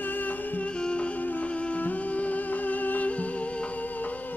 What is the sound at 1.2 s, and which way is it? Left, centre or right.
Music, left.